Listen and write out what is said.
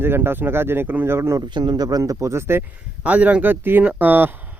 घंटा असू नका, जेणेकरून माझ्याकडून नोटिफिकेशन तुमच्यापर्यंत पोहोचते. आज दिनांक 3.